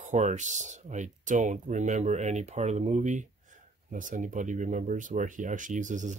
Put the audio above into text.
Course, I don't remember any part of the movie, unless anybody remembers where he actually uses his